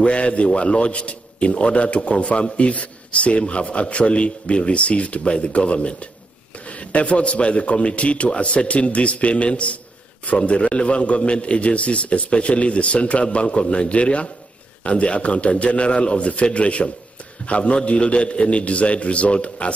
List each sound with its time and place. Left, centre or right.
0.0 s a man's voice: left